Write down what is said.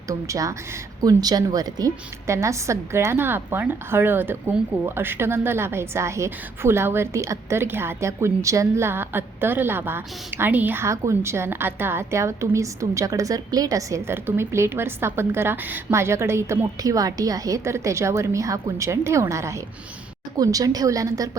तुमच्या कुंचनवरती. त्यांना सगळ्यांना आपण हळद, कुंकू, अष्टगंध लावायचा आहे. फुलावरती अत्तर घ्या, त्या कुंचनला अत्तर लावा आणि हा कुंचन आता त्या तुम्ही तुमच्याकडे जर प्लेट असेल तर तुम्ही प्लेटवर स्थापन करा. माझ्याकडे इथं मोठी वाटी आहे तर त्याच्यावर मी हा कुंचन ठेवणार आहे. कुंचन ठेवल्यानंतर.